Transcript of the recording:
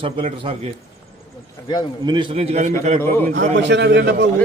Sub collector సార్కి, minister నుంచి కానీ మీ కలెక్టర్ నుంచి కానీ. క్వశ్చన్ అడగండి.